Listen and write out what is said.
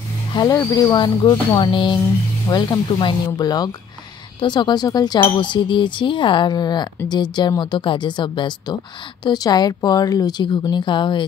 Hello everyone, good morning, welcome to my new blog. তো সকাল সকাল চা বসিয়ে দিয়েছি আর যে যার মতো কাজে সব ব্যস্ত। তো চায়ের পর লুচি ঘুগনি খাওয়া হয়েছে।